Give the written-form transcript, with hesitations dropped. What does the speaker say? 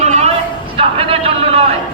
নয়, স্টাফেদের জন্য নয়।